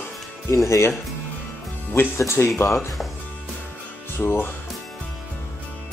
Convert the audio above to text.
In here with the tea bag. So.